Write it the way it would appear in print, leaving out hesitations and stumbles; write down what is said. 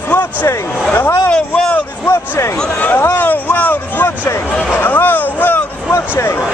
Watching. The whole world is watching. The whole world is watching. The whole world is watching.